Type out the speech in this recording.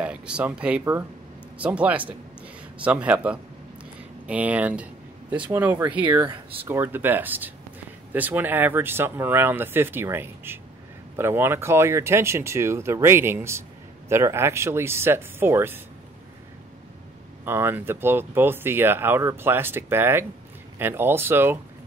Some paper, some plastic, some HEPA, and this one over here scored the best. This one averaged something around the 50 range. But I want to call your attention to the ratings that are actually set forth on both the outer plastic bag and also